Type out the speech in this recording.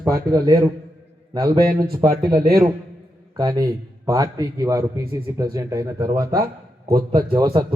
పార్టీలో లేరు, 40 నుంచి పార్టీలో లేరు. కానీ పార్టీకి వారు పిసిసి ప్రెసిడెంట్ అయిన తర్వాత కొత్త జవసత్వం.